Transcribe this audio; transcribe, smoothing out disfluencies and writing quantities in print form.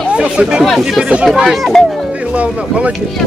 Все соберут, не переживай. Ты, главное, молодец.